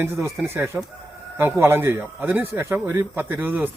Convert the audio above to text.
5 ദിവസത്തിന് ശേഷം നമുക്ക് വളം ചെയ്യാം. അതിനുശേഷം ഒരു 10-20 ദിവസത്തിന്.